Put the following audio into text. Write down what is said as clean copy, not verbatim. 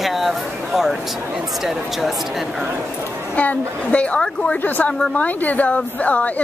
Have art instead of just an urn. And they are gorgeous. I'm reminded of